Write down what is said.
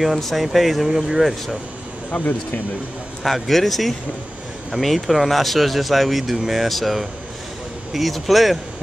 On the same page and we're gonna be ready. So, how good is Cam Newton? How good is he? I mean, he put on our shorts just like we do, man. So he's a player.